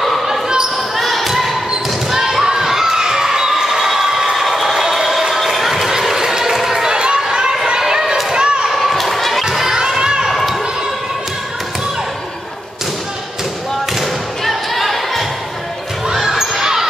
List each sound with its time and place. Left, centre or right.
0.9 s basketball bounce: centre
2.5 s children shouting: centre
4.5 s a sound: centre
5.8 s run: centre
6.5 s a sound: centre
6.9 s a sound: right
8.3 s basketball bounce: right
8.7 s crowd: centre
9.4 s crowd: centre
9.8 s children shouting: right
10.3 s basketball bounce: centre
13.9 s thump: centre
16.2 s basketball bounce: centre